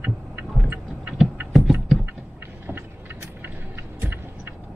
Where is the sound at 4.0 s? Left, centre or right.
Right.